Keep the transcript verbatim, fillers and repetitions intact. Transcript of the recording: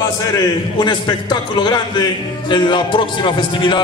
Va a ser eh, un espectáculo grande en la próxima festividad.